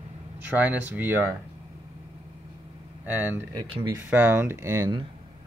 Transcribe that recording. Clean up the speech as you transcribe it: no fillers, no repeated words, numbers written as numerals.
Trinus VR, and it can be found in